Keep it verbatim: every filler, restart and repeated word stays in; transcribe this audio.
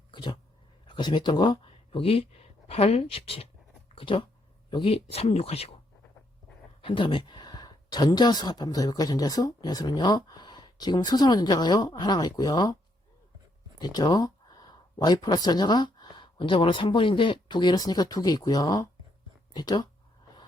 그죠? 아까 쌤 했던 거 여기 팔, 십칠. 그죠? 여기 삼, 육 하시고 한 다음에 전자수 합 한번 더 해볼까요? 전자수? 전자수는요. 지금 수소는 전자가요. 하나가 있고요. 됐죠? Y 플러스 전자가 원자번호 삼 번인데 두 개 이랬으니까 두 개 있고요. 됐죠?